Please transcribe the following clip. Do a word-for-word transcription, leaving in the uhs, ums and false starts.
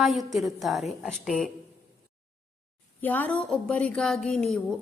ಕಾಯುತ್ತಿರುತ್ತಾರೆ ಅಷ್ಟೇ. ಯಾರೋ ಒಬ್ಬರಿಗಾಗಿ ನೀವು.